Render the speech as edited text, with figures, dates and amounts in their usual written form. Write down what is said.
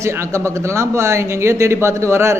அக்கம் பக்கத்துலலாம் எங்கெங்கேயோ தேடி பார்த்துட்டு வர்றாரு.